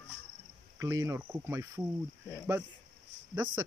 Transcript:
Clean or cook my food. Yes. But that's a